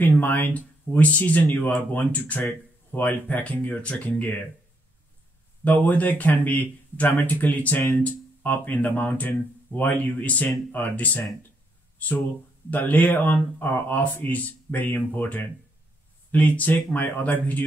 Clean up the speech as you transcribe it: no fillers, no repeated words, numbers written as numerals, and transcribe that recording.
In mind which season you are going to trek while packing your trekking gear. The weather can be dramatically changed up in the mountain while you ascend or descend. So the layer on or off is very important. Please check my other video.